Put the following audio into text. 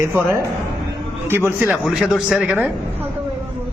এরপরে কি বলছিলা? পুলিশে ধরছে আর এখানে?